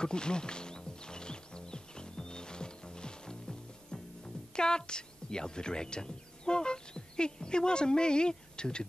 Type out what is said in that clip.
Couldn't look. "Cut!" yelled the director. "What? It wasn't me," tooted